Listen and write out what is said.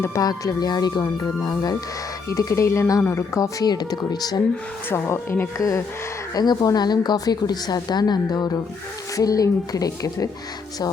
அந்த பார்க்கில் விளையாடி கொண்டிருந்தாங்க. இதுக்கிடையில் நான் ஒரு காஃபி எடுத்து குடித்தேன். ஸோ எனக்கு எங்கே போனாலும் காஃபி குடித்தா தான் அந்த ஒரு ஃபீலிங் கிடைக்குது. ஸோ.